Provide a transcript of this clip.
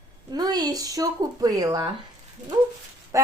Ну і що купила? Ну,